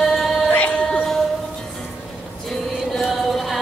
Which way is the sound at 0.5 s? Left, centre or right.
Left.